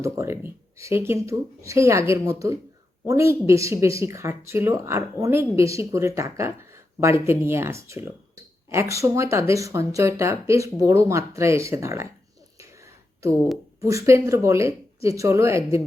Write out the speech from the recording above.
করেনি। সে কিন্তু সেই আগের মতোই অনেক বেশি বেশি খাটছিল আর অনেক বেশি করে টাকা বাড়িতে নিয়ে আসছিল। এক সময় তাদের সঞ্চয়টা বেশ বড় মাত্রায় এসে দাঁড়ায়। তো পুষ্পেন্দ্র বলে যে চলো একদিন।